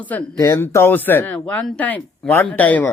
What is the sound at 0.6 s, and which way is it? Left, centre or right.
Speech, left.